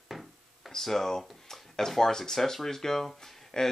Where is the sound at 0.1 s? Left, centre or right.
Centre.